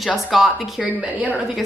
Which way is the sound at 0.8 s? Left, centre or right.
Right.